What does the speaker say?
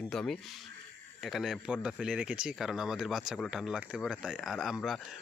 কিন্তু আমি এখানে পর্দা ফেলে রেখেছি, কারণ আমাদের বাচ্চাগুলো ঠান্ডা লাগতে পারে তাই। আর আমরা